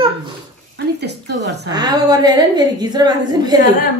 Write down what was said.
अनि त्यस्तो गर्छ। हावा गर्ने होइन नि, फेरि घिच्रो मान्छे नि फेरि।